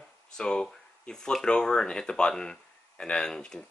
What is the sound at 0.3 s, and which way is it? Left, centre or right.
Speech, centre.